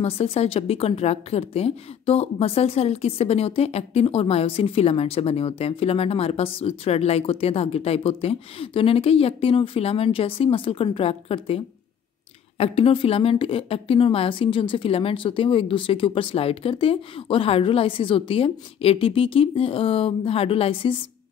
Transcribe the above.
Muscle cell जब भी contract करते हैं तो मसल सेल किससे बने होते हैं? एक्टिन और मायोसिन फिलामेंट से बने होते हैं। फिलामेंट हमारे पास थ्रेड लाइक होते हैं, धागे टाइप होते हैं। तो उन्होंने कहा ये एक्टिन और फिलामेंट जैसे ही मसल कंट्रैक्ट करते हैं, एक्टिन और फिलामेंट, एक्टिन और मायोसिन जो उनसे फिलामेंट्स होते हैं वो एक दूसरे के ऊपर स्लाइड करते हैं और हाइड्रोलाइसिस होती है एटीपी की, हाइड्रोलाइसिस।